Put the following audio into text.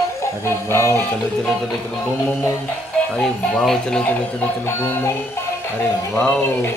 अरे वाह, चलो चलो चलो चलो, boom boom boom. अरे वाह, चलो चलो चलो चलो, बूम बूम। अरे वाह।